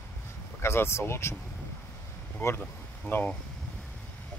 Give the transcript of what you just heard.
Показаться лучшим, гордым, новым.